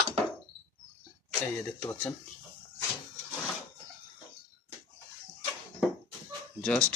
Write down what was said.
এই যে দেখতে পাচ্ছেন, জাস্ট।